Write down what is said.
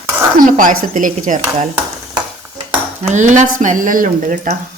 നമ്മൾ പായസത്തിലേക്ക് ചേർക്കാമല്ലോ. നല്ല സ്മെല്ലെല്ലാം ഉണ്ട് കേട്ടോ.